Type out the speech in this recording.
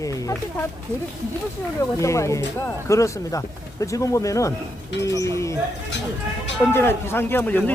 사실 다 죄를 뒤집어 씌우려고 했던 거 아닙니까? 그렇습니다. 지금 보면은 이 언제나 비상계엄을 염두에